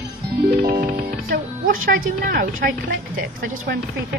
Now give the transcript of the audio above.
So what should I do now? Should I collect it? Because I just went 350.